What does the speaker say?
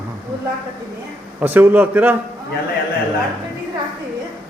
ಹುಲ್ಲು ಹಾಕತ್ತೀನಿ. ಹಸಿ ಹುಲ್ಲು ಹಾಕ್ತೀರಾ? ಎಲ್ಲ ಎಲ್ಲ ಎಲ್ಲ. ಕಟ್ಟಿದ್ರೆ ಹಾಕ್ತೀವಿ.